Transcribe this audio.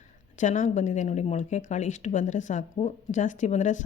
ಚೆನ್ನಾಗಿ ಬಂದಿದೆ ನೋಡಿ ಮೊಳಕೆ ಕಾಳು. ಇಷ್ಟು ಬಂದರೆ ಸಾಕು, ಜಾಸ್ತಿ ಬಂದರೆ.